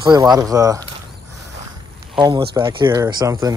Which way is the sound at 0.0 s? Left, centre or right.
Centre.